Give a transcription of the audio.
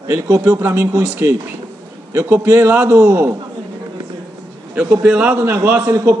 Ele copiou pra mim com escape. Eu copiei lá do negócio, ele copiou.